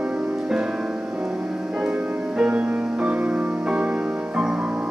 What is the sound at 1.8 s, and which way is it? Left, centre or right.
Music, centre.